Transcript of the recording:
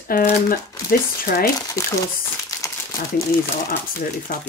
This tray, because I think these are absolutely fabulous.